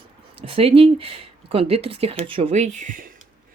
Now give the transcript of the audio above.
Синій кондитерський харчовий.